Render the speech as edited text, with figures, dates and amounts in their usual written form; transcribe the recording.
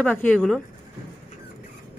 পাখি এগুলো।